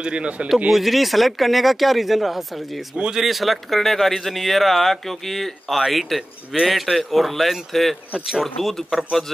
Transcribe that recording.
नस्ल। तो गुजरी सेलेक्ट करने का क्या रीजन रहा सर जी इसमें? गुजरी सेलेक्ट करने का रीजन ये रहा क्योंकि हाइट, वेट और लेंथ और दूध पर्पज।